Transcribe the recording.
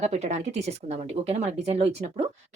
పెట్టడానికి తీసేసుకుందామండి. ఓకేనా? మనకి డిజైన్లో ఇచ్చినప్పుడు.